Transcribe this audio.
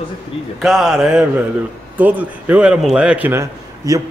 Fazer trilha. Cara, é, velho. Eu era moleque, né? E eu